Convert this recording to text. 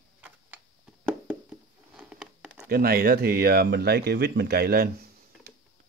Cái này đó thì mình lấy cái vít mình cậy lên.